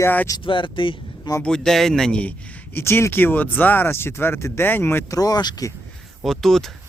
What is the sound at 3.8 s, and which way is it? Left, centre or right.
Speech, left.